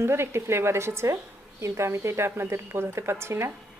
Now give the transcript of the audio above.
সুন্দর একটি ফ্লেভার এসেছে, কিন্তু আমি তো এটা আপনাদের বোঝাতে পারছি না।